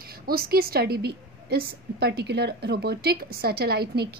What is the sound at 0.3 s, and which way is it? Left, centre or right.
A woman's voice, right.